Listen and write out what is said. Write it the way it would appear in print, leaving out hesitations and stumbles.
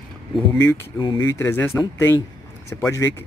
O 1300 não tem. Você pode ver que